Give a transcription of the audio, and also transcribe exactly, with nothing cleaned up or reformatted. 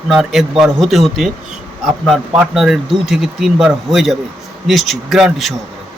আপনার একবার হতে হতে আপনার পার্টনারের দুই থেকে তিনবার হয়ে যাবে, নিশ্চিত, গ্যারান্টি সহকারে।